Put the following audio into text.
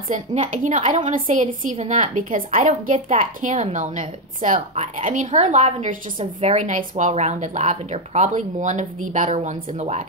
And, you know, I don't want to say it's even that because I don't get that chamomile note. So, I mean, her lavender is just a very nice, well-rounded lavender. Probably one of the better ones in the wax.